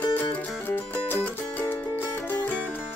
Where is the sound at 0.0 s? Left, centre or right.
Centre.